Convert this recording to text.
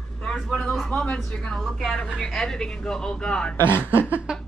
There's one of those moments you're going to look at it when you're editing and go, oh God.